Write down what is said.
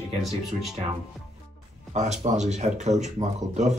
Against Ipswich Town. I asked Barnsley's head coach Michael Duff.